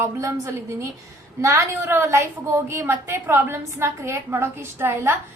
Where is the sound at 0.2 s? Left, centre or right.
Right.